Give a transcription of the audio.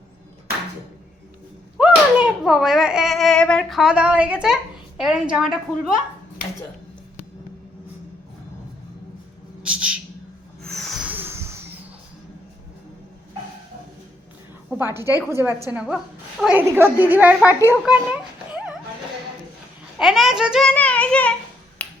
ওলে বাবা, এবার খাওয়া দাওয়া হয়ে গেছে, এবার আমি জামাটা খুলবো। ও বাটিটাই খুঁজে পাচ্ছে না গো। ও এদিকে ওর দিদিভাইয়ের বাটি ওখানে। এনে জোজো, এনে, এই যে।